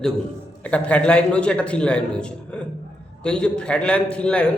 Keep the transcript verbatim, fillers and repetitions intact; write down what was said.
দেখুন, একটা fat line রয়েছে, একটা থিন লাইন রয়েছে। হ্যাঁ, তো এই যে fat line, thin line.